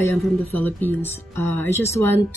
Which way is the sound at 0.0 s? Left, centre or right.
Centre.